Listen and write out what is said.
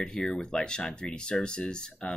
Here with Lightshine 3D Services.